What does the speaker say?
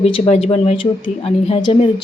कोबीची भाजी बनवायची होती आणि ह्या ज्या मिरच्या.